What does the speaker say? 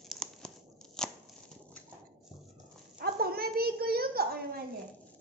Abah main bigo jugok male-male.